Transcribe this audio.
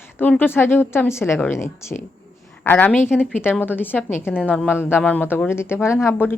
তো উল্টো সাইডে হচ্ছে আমি সেলাই করে নিচ্ছি। আর আমি এখানে ফিতার মতো দিচ্ছি, আপনি এখানে নর্মাল জামার মতো করে দিতে পারেন হাফ বডি।